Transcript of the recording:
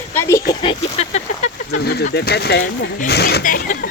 Kuv tias qaib tes.